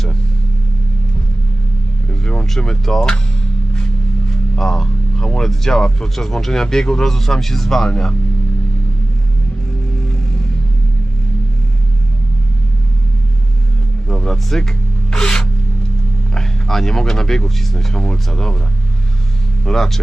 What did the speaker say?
Więc wyłączymy to. A, hamulec działa. Podczas włączenia biegu od razu sam się zwalnia. Dobra, cyk. A, nie mogę na biegu wcisnąć hamulca, dobra. No raczej.